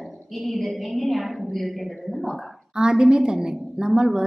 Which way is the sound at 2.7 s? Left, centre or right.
Centre.